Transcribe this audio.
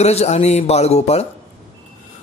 अग्रज आणि बाळगोपाळ.